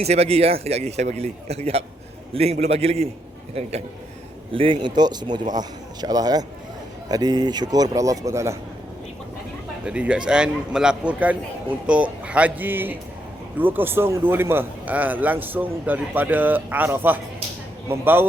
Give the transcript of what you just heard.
Saya bagi ya, sekejap lagi saya bagi link. Sekejap. Link belum bagi lagi. Link untuk semua jemaah, insya-Allah ya. Jadi syukur kepada Allah Subhanahu Taala. Jadi USN melaporkan untuk Haji 2025 langsung daripada Arafah membawa.